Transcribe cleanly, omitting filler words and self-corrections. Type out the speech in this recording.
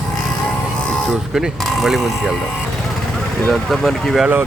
ఇది చూసుకుని మళ్ళీ ముందుకు వెళ్దాం. ఇదంతా మనకి ఈవేళ.